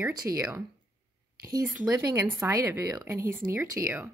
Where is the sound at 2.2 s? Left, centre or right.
Right.